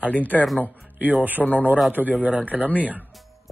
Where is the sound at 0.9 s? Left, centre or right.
Right.